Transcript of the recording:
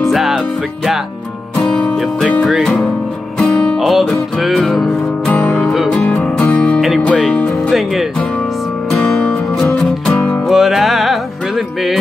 I've forgotten if they're green or they're blue. Anyway, the thing is, what I really mean.